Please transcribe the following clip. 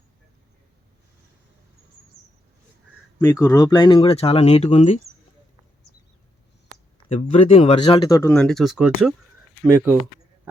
మీకు rope lining కూడా చాలా నీట్గా ఉంది. ఎవ్రీథింగ్ ఒరిజినాలిటీ తోటి ఉందండి, చూసుకోవచ్చు మీకు.